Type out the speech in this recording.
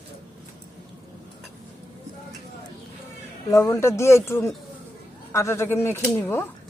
লবণটা দিয়ে একটু আটাটাকে মেখে নিব।